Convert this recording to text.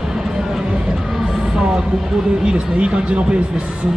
さあここでいいですね、いい感じのペースで進ん